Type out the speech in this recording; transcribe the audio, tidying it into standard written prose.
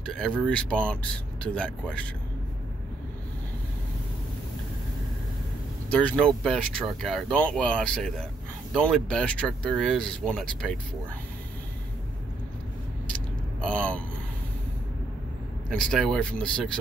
To every response to that question. There's no best truck out there. Well, I say that. The only best truck there is is one that's paid for. And stay away from the 6.